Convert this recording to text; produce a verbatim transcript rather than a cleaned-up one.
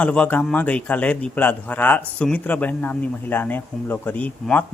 અલવા ગામમાં ગઈકાલે દીપડા દ્વારા સુમિત્રાબહેન નામની મહિલાને હુમલો કરી મોત.